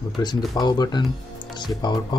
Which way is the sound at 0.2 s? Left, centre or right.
Centre.